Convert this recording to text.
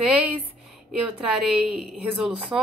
Eu trarei resoluções.